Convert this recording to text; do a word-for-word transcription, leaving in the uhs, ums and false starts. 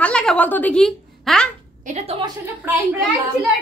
ভাল লাগে বলতো দেখি? হ্যাঁ, এটা তোমার সঙ্গে প্র্যাঙ্ক ছিল।